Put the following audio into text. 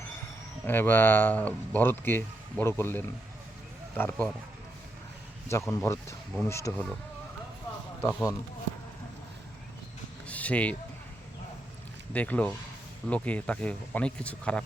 এবার ভরতকে বড় করলেন। তারপর যখন ভরত ভূমিষ্ঠ হলো, তখন সে দেখলো লোকে তাকে অনেক কিছু খারাপ।